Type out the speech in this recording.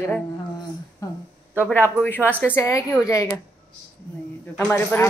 तो फिर आपको विश्वास कैसे आया कि हो जाएगा? नहीं, हमारे पर।